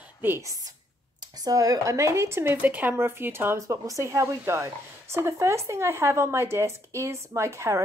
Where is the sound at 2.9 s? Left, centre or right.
Right.